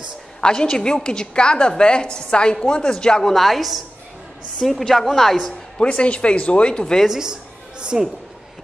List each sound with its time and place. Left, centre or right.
0.4 s a woman's voice: centre
3.3 s speech: centre
5.8 s speech: left
7.1 s speech: centre